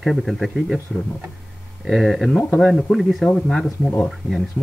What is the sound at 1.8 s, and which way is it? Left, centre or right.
Speech, centre.